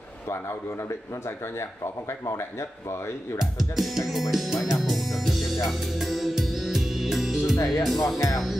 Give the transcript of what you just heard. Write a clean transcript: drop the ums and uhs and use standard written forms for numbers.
Toàn Audio Nam Định luôn dành cho anh em có phong cách màu lẹ nhất với ưu đãi tốt nhất trên kênh của mình. Mời anh em cùng thưởng thức tiếp theo. Sự thể hiện ngọt ngào.